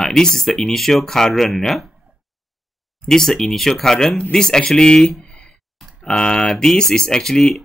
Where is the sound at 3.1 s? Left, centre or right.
Centre.